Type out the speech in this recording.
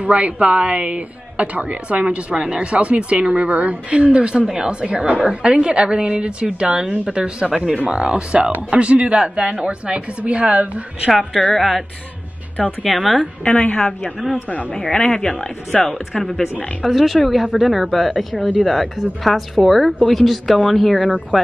Right by a Target, so I might just run in there. So I also need stain remover, and there was something else, I can't remember. I didn't get everything I needed to done, but there's stuff I can do tomorrow, so I'm just gonna do that then or tonight because we have chapter at Delta Gamma, and I have Young, I don't know what's going on with my hair, and I have Young Life, so it's kind of a busy night. I was gonna show you what we have for dinner, but I can't really do that because it's past 4, but we can just go on here and request.